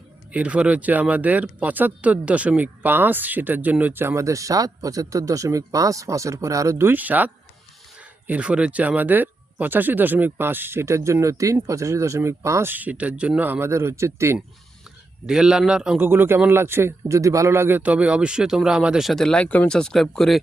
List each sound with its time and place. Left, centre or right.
0.3 s speech: centre; by 6.7 s right
6.7 s speech: right
8.3 s speech: centre; by 12.7 s right
12.7 s speech: right
13.5 s speech: right
15.3 s a man's voice: centre
16.0 s speech: right
17.2 s a man's voice: right; by 19.0 s centre
19.0 s speech: centre
19.5 s speech: left
19.7 s speech: centre